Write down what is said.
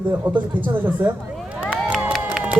어떠세요? 괜찮으셨어요?